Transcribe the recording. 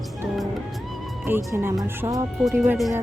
তো এইখানে আমার সব পরিবারেরা।